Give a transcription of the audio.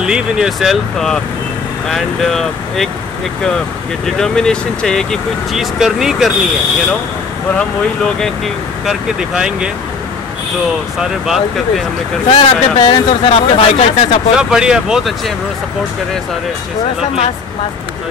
Believe in yourself and एक ये determination चाहिए कि कोई चीज़ करनी ही करनी है, और हम वही लोग हैं कि करके दिखाएंगे। तो सारे बात करते हैं, हमने करके सर आपके दिखाया। पेरेंट्स और सर आपके भाई का इतना सपोर्ट? सब बढ़िया, बहुत अच्छे हैं, सपोर्ट कर रहे हैं सारे अच्छे से। Lovely.